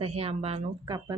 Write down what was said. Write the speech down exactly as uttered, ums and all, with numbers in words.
आता हे आंबा आणू आपण.